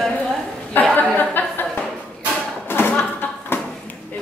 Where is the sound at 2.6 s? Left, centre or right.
Left.